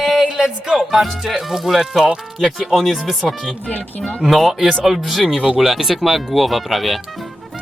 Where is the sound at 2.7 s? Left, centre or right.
Centre.